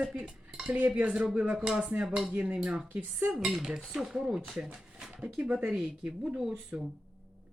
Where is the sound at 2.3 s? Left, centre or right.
Right.